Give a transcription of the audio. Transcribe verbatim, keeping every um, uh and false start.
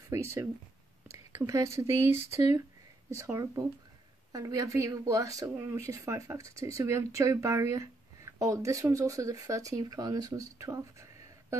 Three, so compared to these two, it's horrible. And we have even worse one, which is five factor two. So we have Joe Barrier. Oh, this one's also the thirteenth card, and this one's the twelfth.